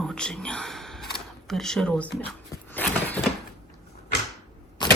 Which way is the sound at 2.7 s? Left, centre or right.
Centre.